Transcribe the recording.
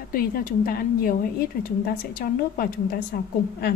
Tùy theo chúng ta ăn nhiều hay ít thì chúng ta sẽ cho nước vào chúng ta xào cùng.